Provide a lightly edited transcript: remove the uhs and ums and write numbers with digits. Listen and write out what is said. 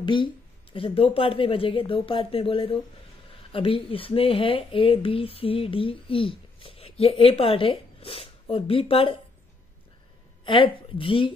B, ऐसे दो part में बजेंगे। दो पार्ट में बोले तो अभी इसमें है A B C D E, ये ए पार्ट है और B part F G।